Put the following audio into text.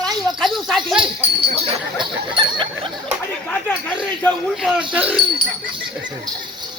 இவன் கதவு சாத்தி. அடி காக்கா கர்ரேசா உள்பா.